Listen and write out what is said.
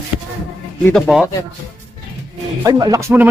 Dito po. Ay, lakas mo naman.